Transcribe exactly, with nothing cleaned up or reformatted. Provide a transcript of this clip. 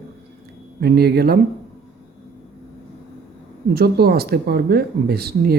নিয়ে গেলাম, যত আসতে পারবে বেশ নিয়ে।